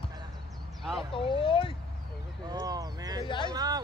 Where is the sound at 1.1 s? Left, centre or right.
Left.